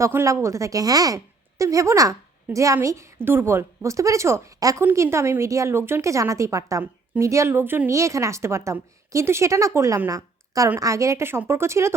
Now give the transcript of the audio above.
তখন লাবু বলতে থাকে, হ্যাঁ তুমি ভেবো না যে আমি দুর্বল, বুঝতে পেরেছো? এখন কিন্তু আমি মিডিয়ার লোকজনকে জানাতেই পারতাম, মিডিয়ার লোকজন নিয়ে এখানে আসতে পারতাম, কিন্তু সেটা না করলাম না, কারণ আগের একটা সম্পর্ক ছিল তো।